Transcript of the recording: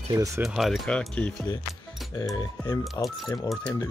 Terası harika, keyifli. Hem alt hem orta hem de